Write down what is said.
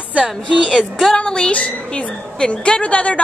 Awesome. He is good on a leash. He's been good with other dogs.